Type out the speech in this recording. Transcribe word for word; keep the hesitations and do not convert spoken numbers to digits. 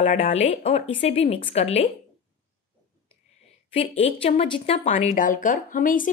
डालें और इसे भी मिक्स कर ले। फिर एक चम्मच जितना पानी डालकर हमें इसे।